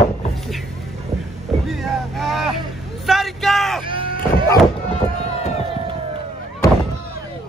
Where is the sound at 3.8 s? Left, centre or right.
Centre.